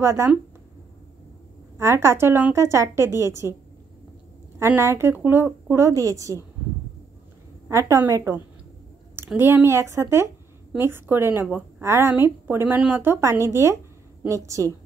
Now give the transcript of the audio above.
বাদাম আর কাঁচা লঙ্কা 4টে দিয়েছি, আর নারকেল কুড়ো দিয়েছি, আর টমেটো দিয়ে আমি একসাথে মিক্স করে নেব। আর আমি পরিমাণ মতো পানি দিয়ে নিচ্ছি।